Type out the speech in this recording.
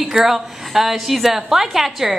Girl. She's a flycatcher.